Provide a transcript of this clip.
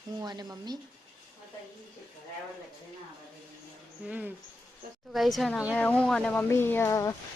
હું અને મમ્મી. તો ગઈ છે ને, અમે, હું અને મમ્મી.